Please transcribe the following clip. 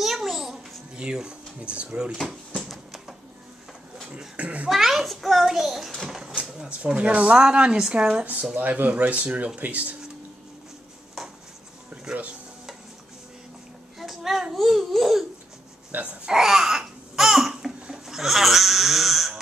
You mean? You means it's grody. Why is grody? That's forming You got a lot on you, Scarlett. Saliva, rice cereal paste. Pretty gross. That's not funny. That doesn't.